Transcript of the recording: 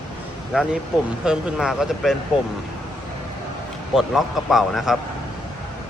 แล้วนี้ปุ่มเพิ่มขึ้นมาก็จะเป็นปุ่ม ปลดล็อกกระเป๋านะครับ